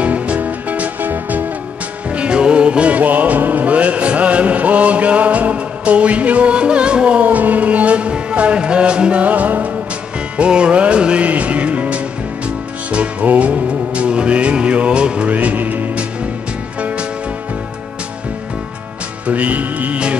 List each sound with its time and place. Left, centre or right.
0.0 s music: right
2.0 s music: right
19.2 s music: right